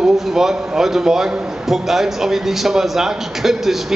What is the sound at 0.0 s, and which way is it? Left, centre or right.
A man's voice, centre.